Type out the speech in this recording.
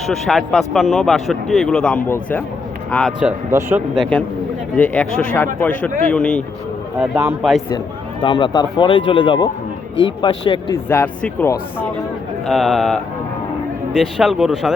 160, 55, 62 এগুলো দাম বলছে। আচ্ছা দর্শক দেখেন যে 160, 65 উনি দাম পাইছেন। তো আমরা তারপরেই চলে যাব। এই পাশে একটি জার্সি ক্রস দেশাল গরুর সাথে।